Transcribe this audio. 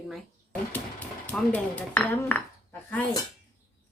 เห็นไหม หอมแดงกระเทียมตะไคร้